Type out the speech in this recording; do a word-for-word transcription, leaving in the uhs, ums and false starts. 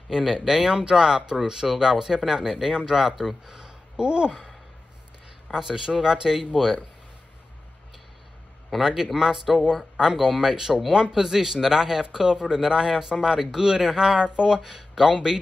In that damn drive-through, Sugar. I was helping out in that damn drive-through. Ooh. I said, Sugar, I tell you what. When I get to my store, I'm gonna make sure one position that I have covered and that I have somebody good and hired for gonna be.